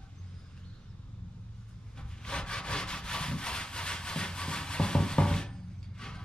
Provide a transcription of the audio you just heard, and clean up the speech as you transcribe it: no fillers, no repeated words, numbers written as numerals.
(no speech)